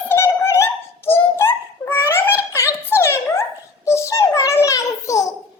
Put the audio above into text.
স্নান করলাম, কিন্তু গরম আর কাটছে না গো, ভীষণ গরম লাগছে।